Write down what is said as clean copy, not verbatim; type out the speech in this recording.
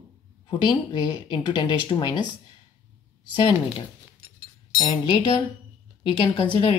14 into 10 raised to minus 7 meter. And later we can consider